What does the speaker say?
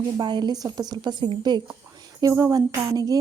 ಬಾಯಲ್ಲಿ ಸ್ವಲ್ಪ ಸ್ವಲ್ಪ ಸಿಗಬೇಕು. ಇವಾಗ ಒಂದು ಪ್ಯಾನಿಗೆ.